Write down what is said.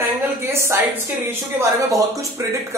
Triangle के sides के ratio के बारे में बहुत कुछ प्रेडिक्ट।